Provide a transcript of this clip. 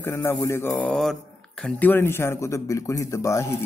करना ना भूलिएगा और घंटी वाले निशान को तो बिल्कुल ही दबा ही।